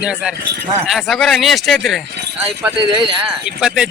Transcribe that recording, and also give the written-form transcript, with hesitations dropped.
Sir. ಸೌಕರ, ನೀ ಎಷ್ಟು ಐತ್ರಿ? 25 ಹೇಳಿ. 25.